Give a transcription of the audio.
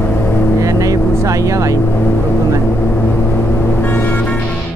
ये नई भूसा आई है भाई ग्रुप में।